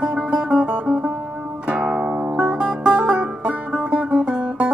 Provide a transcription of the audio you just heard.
(no speech)